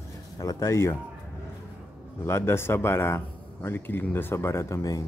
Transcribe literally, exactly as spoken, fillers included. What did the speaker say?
Ela tá aí, ó. Do lado da Sabará. Olha que linda a Sabará também.